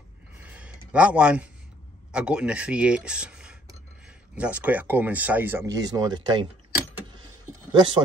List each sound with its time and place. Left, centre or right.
0.4 s a sound: centre
2.1 s speech: centre
7.7 s speech: centre